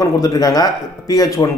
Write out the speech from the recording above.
கொடுத்துட்ருக்காங்க. PH1.